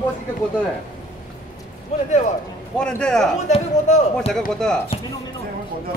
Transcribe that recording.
我是一个 quarter 哎。 More than that what? More than that 啊。 More than 个 quarter。 More than 个 quarter 啊。